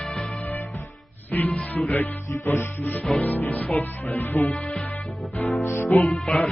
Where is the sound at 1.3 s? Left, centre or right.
Left.